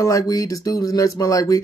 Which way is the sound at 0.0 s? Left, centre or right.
Left.